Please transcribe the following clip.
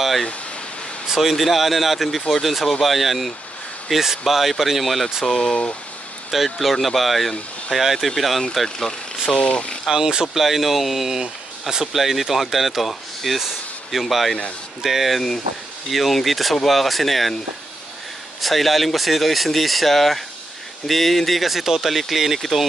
Bahay. So yung dinaanan natin before dun sa baba niyan is bahay pa rin yung mga lods. So third floor na bahay yun. Kaya ito yung pinakang third floor. So ang supply nitong hagdan na to is yung bahay na yan. Then yung dito sa baba kasi na yan, sa ilalim kasi nito is hindi kasi totally clinic itong